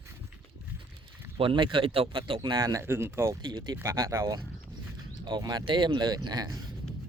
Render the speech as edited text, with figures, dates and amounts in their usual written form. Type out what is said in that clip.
ฝนไม่เคยตกพอตกนานนะอึ่งโกกที่อยู่ที่ป่าเรา ออกมาเต็มเลยนะฮะ